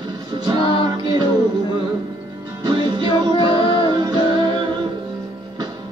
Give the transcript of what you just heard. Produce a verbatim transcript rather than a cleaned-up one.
So talk it over with your brother.